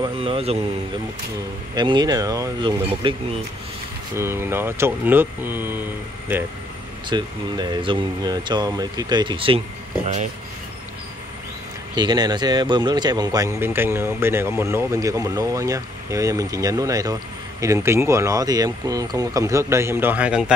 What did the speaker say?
Nó dùng cái, em nghĩ là nó dùng để mục đích nó trộn nước để dùng cho mấy cái cây thủy sinh. Đấy. Thì cái này nó sẽ bơm nước, nó chạy vòng quanh, bên cạnh bên này có một lỗ, bên kia có một lỗ bác nhá. Thì bây giờ mình chỉ nhấn nút này thôi. Thì đường kính của nó thì em cũng không có cầm thước đây, em đo hai găng tay.